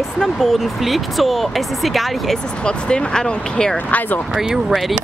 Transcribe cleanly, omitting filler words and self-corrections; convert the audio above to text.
Essen am Boden fliegt. So, es ist egal, ich esse es trotzdem. I don't care. Also, are you ready?